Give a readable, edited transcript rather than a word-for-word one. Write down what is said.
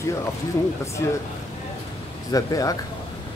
Hier auf diesem, das hier, dieser Berg.